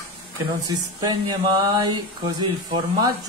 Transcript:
Che non si spegne mai, così il formaggio.